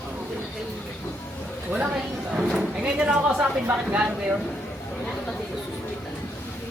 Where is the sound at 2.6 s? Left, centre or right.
Centre.